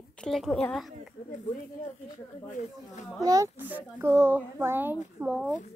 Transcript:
Let me ask. Let's go find more.